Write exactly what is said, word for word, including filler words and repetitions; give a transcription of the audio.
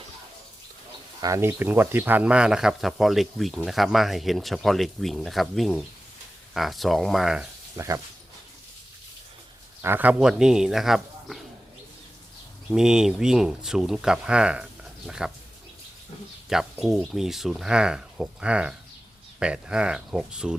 อันนี้เป็นงวดที่ผ่านมานะครับเฉพาะเหล็กวิ่งนะครับ มาให้เห็นเฉพาะเหล็กวิ่งนะครับ วิ่ง อ่าสองมานะครับ อ่าครับงวดนี้นะครับ มีวิ่งศูนย์กับห้านะครับ จับคู่มี ศูนย์ ห้า หก ห้า แปด ห้า หก ศูนย์